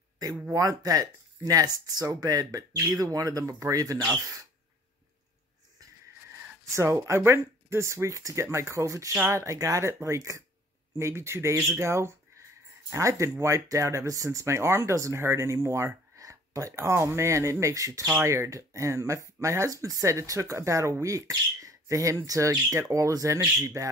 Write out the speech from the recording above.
They want that nest so bad, but neither one of them are brave enough. So I went this week to get my COVID shot. I got it like maybe 2 days ago. And I've been wiped out ever since. My arm doesn't hurt anymore. But, oh man, it makes you tired. And my husband said it took about a week for him to get all his energy back.